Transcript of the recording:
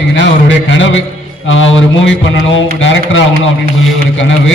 அவருடைய கனவு ஒரு மூவி பண்ணணும், டைரக்டர் ஆகணும் அப்படின்னு சொல்லி ஒரு கனவு.